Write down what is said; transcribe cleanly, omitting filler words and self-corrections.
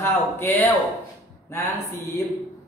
ທ້າວແກ້ວ ນາງສີ